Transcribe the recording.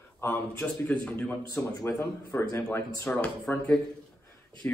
Just because you can do so much with them. For example, I can start off a front kick here.